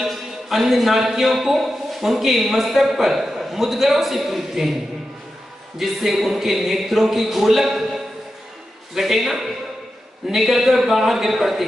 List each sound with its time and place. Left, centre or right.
0.0 s a man's voice: centre
5.8 s a man's voice: centre